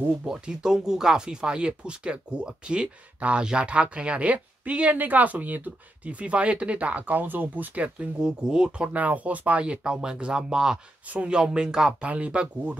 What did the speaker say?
ဂိုးပေါ့။ဒီ၃ဂိုးက FIFA ရဲ့ Puskas ဂိုးအဖြစ်ဒါယာထားခံရတယ်။ပြီးခဲ့တဲ့နှစ်ကဆိုရင်ဒီ FIFA ရဲ့တနှစ်တာအကောင်းဆုံး Puskas သွင်းဂိုးကို Tottenham Hotspur ရဲ့တောင်ပံကစားသမားဆွန်ယောင်မင်ကဘန်လီဘက်ကို